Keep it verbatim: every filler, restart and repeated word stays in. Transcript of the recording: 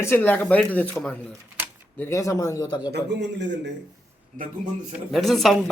Medicine లేక బయట తెచ్చుకోమంటున్నారు. దీనికి ఏం సమాధానం చెబుతారు చెప్పండి. దగ్గు మందు లేదండి, దగ్గు మందు సిరప్. మెడిసిన్.